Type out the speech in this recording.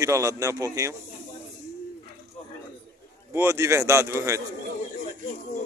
Girolando, né, um pouquinho. Boa de verdade, viu, gente?